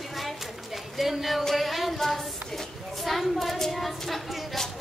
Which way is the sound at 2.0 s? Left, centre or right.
Centre.